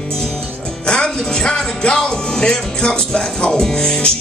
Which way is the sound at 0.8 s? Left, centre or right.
Left.